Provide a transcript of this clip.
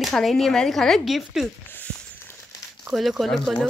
दिखाना ही नहीं है, मैं दिखाना गिफ्ट। खोलो खोलो खोलो।